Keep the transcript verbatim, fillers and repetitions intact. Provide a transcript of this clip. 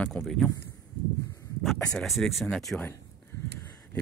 Inconvénient, bah, c'est la sélection naturelle.